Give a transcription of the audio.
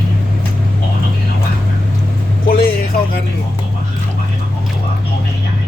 อ๋อน้องแค่เล่าว่า โคเล่ให้เข้ากัน มอบตัวคือเขาก็ให้มามอบตัวพ่อแม่อยากให้